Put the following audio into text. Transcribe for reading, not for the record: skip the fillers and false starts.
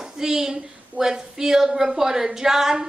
Scene with field reporter John.